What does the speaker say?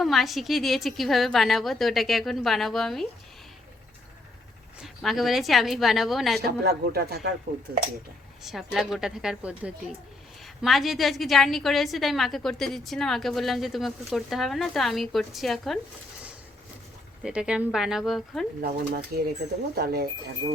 মা শিখিয়ে দিয়েছে কিভাবে বানাবো, তো ওটাকে এখন বানাবো আমি। মাকে বলেছি আমি বানাবো না তো। শাপলা গোটা থাকার পদ্ধতি এটা। শাপলা গোটা থাকার পদ্ধতি। মা যেহেতু আজকে জার্নি করে এসেছে তাই মাকে করতে দিচ্ছি না। মাকে বললাম যে তোমাকে করতে হবে না, তো আমি করছি এখন। তো এটাকে আমি বানাবো এখন। লবণ মাখিয়ে রেখে দেবো, তাহলে একদম।